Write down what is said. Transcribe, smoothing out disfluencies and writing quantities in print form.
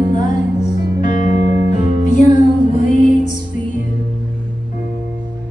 Lies. Vienna waits for you.